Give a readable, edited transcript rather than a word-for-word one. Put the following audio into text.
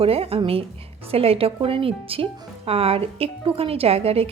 করে আমি সেলাইটা করে নিচ্ছি, আর একটুখানি জায়গা রেখে।